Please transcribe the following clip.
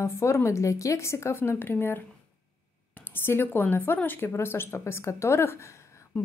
Формы для кексиков, например. Силиконовые формочки, просто чтобы из которых